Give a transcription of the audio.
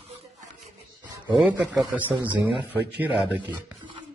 Outra proteçãozinha foi tirada aqui.